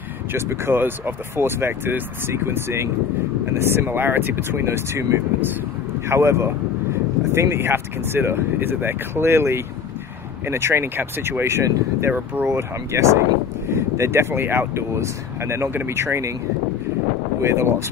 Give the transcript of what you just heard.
just because of the force vectors, the sequencing, and the similarity between those two movements. However, the thing that you have to consider is that they're clearly in a training camp situation. They're abroad, I'm guessing. They're definitely outdoors, and they're not going to be training with a lot of